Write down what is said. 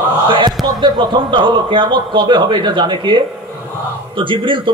তো এর মধ্যে প্রথমটা হলো কিয়ামত কবে হবে এটা জানে কে? তো জিবরিল।